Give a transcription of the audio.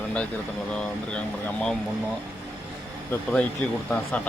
2021 தான் வந்திருக்காங்க பாருங்க. அம்மாவும் பொண்ணும். இப்போ தான் இட்லி கொடுத்தேன் சாப்பிட்டாங்க.